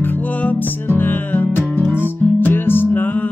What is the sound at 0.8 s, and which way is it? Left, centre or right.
Music, left.